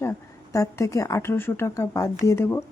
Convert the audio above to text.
তার থেকে 1800 টাকা বাদ দিয়ে দেবো।